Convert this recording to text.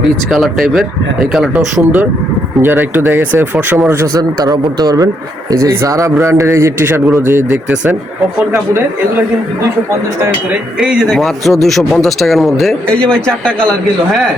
Peach colour টাইপের, এই কালারটাও সুন্দর। যারা একটু দেখেছে ফর্সা মানুষ আছেন তারাও পড়তে পারবেন। এই যে জারা ব্র্যান্ডের এই যে টি শার্টগুলো যে দেখতেছেন, পপকর্ন কাপড়ের, এগুলো কিন্তু 250 টাকা করে। এই যে দেখেন, মাত্র 250 টাকার মধ্যে। এই যে ভাই চারটা কালার গেল, হ্যাঁ।